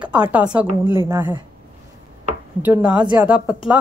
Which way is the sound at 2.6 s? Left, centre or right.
Centre.